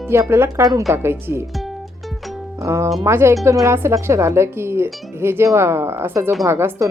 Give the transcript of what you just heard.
ती आपल्याला काढून टाकायची आहे. माझ्या एक दोन वेळा असं लक्षात आलं की हे जेव्हा असा जो भाग असतो.